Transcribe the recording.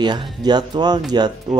Ya, jadwal-jadwal.